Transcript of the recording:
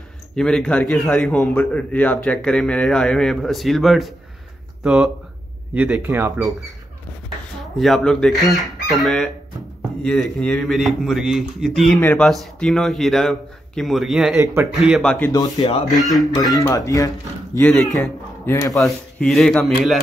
ये मेरे घर की सारी होम, ये आप चेक करें, मेरे आए हुए हैं असील बर्ड्स। तो ये देखें आप लोग, ये आप लोग देखें। तो मैं ये देखें, ये भी मेरी एक मुर्गी, ये तीन मेरे पास तीनों हीरा की मुर्गियाँ हैं, एक पट्टी है, बाकी दो तैयार बिल्कुल बड़ी मादी हैं। ये देखें, ये मेरे पास हीरे का मेल है।